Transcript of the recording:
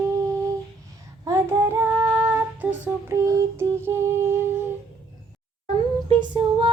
ಅದರ ತುಸು ಪ್ರೀತಿಗೆ. ಕಂಪಿಸುವ.